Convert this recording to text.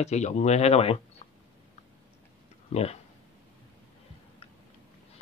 Sử dụng ha các bạn. Nha.